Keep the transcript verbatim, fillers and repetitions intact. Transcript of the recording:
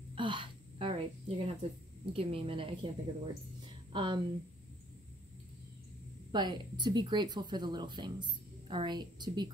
Oh, all right, you're gonna have to give me a minute. I can't think of the words. Um, but to be grateful for the little things, all right? To be